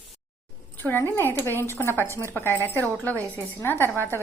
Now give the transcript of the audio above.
చూడండి, నేనైతే వేయించుకున్న పచ్చిమిరపకాయలు అయితే రోట్లో వేసేసిన తర్వాత.